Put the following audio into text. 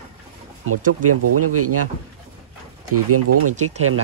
Một chút viêm vú nha quý vị nha. Thì viêm vú mình chích thêm là.